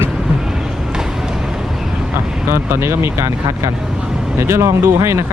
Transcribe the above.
อ่ะก็ตอนนี้ก็มีการคัดกัน เดี๋ยวจะลองดูให้นะครับ